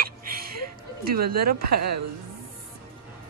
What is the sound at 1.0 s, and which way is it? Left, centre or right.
Speech, right.